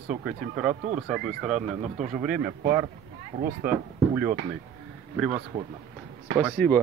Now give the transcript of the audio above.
Высокая температура, с одной стороны, но в то же время пар просто улетный. Превосходно. Спасибо.